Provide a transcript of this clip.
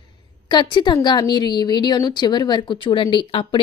ఖచ్చితంగా మీరు ఈ వీడియోను చివరి వరకు చూడండి. అప్పుడే.